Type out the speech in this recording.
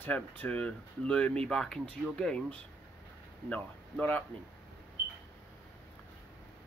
Attempt to lure me back into your games? No, not happening.